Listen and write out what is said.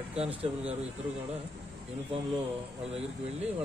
Head constable గారు ఇద్దరు కూడా యూనిఫామ్లో వాళ్ళ దగ్గరికి వెళ్ళి.